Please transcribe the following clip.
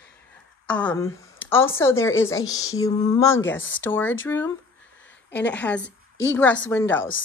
Also, there is a humongous storage room, and it has egress windows.